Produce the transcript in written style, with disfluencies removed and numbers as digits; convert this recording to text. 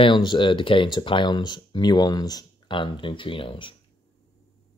Kaons decay into pions, muons, and neutrinos.